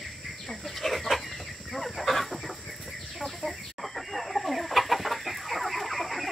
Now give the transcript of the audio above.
(no speech)